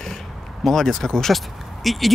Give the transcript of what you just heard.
Молодец какой ушастый. Иди.